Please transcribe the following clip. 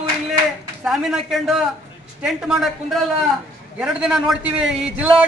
ಇಲ್ಲಿ ಸಾಮಿನ ಹಾಕೊಂಡು ಸ್ಟೆಂಟ್ ಮಾಡಕ್ ಕುಂದ್ರಲ್ಲ. 2 ದಿನ ನೋಡ್ತೀವಿ ಈ ಜಿಲ್ಲಾ.